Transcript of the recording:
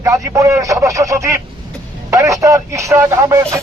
গাজীপুরের সদস্য সচিব ব্যারিস্টার ইশরাক আহমেদ।